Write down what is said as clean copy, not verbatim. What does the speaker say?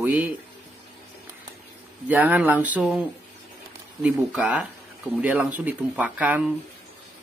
Jangan langsung dibuka, kemudian langsung ditumpahkan.